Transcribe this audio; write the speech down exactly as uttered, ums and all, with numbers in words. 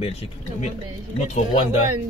Belgique. Notre Rwanda.